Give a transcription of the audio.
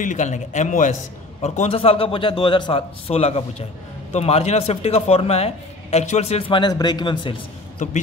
निकालने का MOS, और कौन सा साल का पूछा है, 2016 का पूछा है। तो margin of safety का फॉर्मूला है actual sales minus break even sales. तो।